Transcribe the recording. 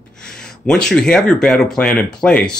Once you have your battle plan in place,